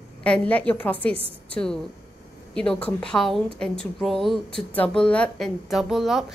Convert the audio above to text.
And let your profits to, you know, compound and to roll, to double up and double up.